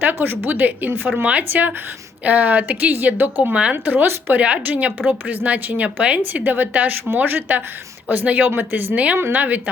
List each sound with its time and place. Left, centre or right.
0.0 s speech: right
1.2 s a woman's voice: right
3.5 s a woman's voice: right
3.8 s speech: right
4.4 s speech: right
6.4 s speech: right